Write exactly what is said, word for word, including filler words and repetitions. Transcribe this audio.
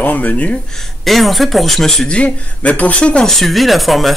Menus. Et en fait, pour, je me suis dit, mais pour ceux qui ont suivi la formation